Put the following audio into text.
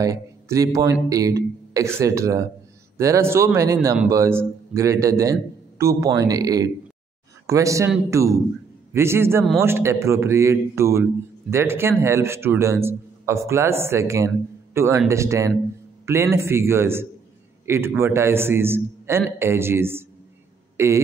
3.8, etc. There are so many numbers greater than 2.8. Question 2. Which is the most appropriate tool that can help students of class 2nd to understand plane figures, its vertices and edges? A.